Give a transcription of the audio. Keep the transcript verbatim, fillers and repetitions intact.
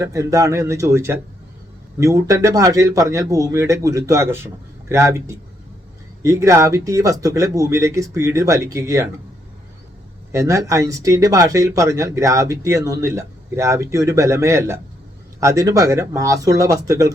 എന്താണ് എന്ന് ചോദിച്ചാൽ, ന്യൂട്ടന്റെ ഭാഷയിൽ പറഞ്ഞാൽ ഭൂമിയുടെ ഗുരുത്വാകർഷണം, ഗ്രാവിറ്റി. ഈ ഗ്രാവിറ്റി ഈ വസ്തുക്കളെ ഭൂമിയിലേക്ക് സ്പീഡിൽ വലിക്കുകയാണ്. എന്നാൽ ഐൻസ്റ്റീന്റെ ഭാഷയിൽ പറഞ്ഞാൽ ഗ്രാവിറ്റി എന്നൊന്നില്ല. ഗ്രാവിറ്റി ഒരു ബലമേ അല്ല. അതിനു പകരം മാസുള്ള വസ്തുക്കൾ.